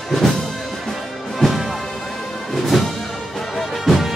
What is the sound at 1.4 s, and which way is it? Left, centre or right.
Music, centre.